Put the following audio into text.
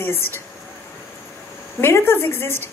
Exist. Miracles exist.